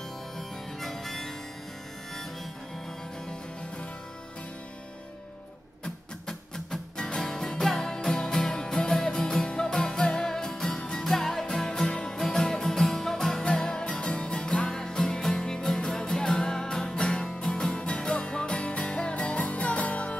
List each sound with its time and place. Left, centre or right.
0.4 s harmonica: centre
6.2 s music: centre; by 20.2 s left